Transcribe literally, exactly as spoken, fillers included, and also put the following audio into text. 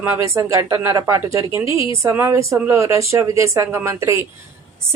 సమావేశం గంటన్నర పాటు జరిగింది. ఈ సమావేశంలో రష్యా విదేశాంగ మంత్రి.